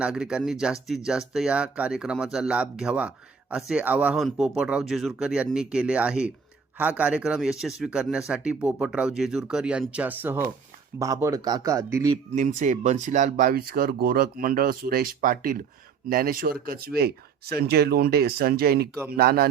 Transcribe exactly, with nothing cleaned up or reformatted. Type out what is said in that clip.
नागरिकांनी जास्तीत जास्त या कार्यक्रमाचा लाभ घ्यावा, असे आवाहन पोपटराव जेजूरकर यांनी केले आहे. हा कार्यक्रम यशस्वी करण्यासाठी पोपटराव जेजूरकर यांच्यासह भाबड काका, दिलीप निमसे, बन्सीलाल बाविस्कर, गोरख मंडळ, सुरेश पाटील, ज्ञानेश्वर कचवे, संजय लोंढे, संजय निकम, नाना.